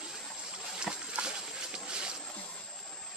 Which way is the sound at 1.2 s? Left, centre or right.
Right.